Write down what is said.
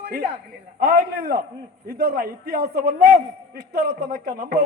ಆಗ್ಲಿಲ್ಲ. ಆಗ್ಲಿಲ್ಲ. ಇದರ ಇತಿಹಾಸವನ್ನ ಇಷ್ಟರ ತನಕ ನಮ್ಮ.